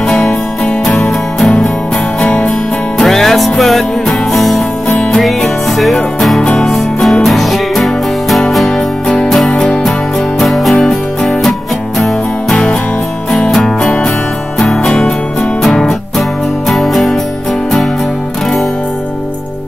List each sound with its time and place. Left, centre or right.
0.8 s music: centre
2.2 s music: centre
3.0 s music: centre
6.4 s music: centre
16.2 s music: centre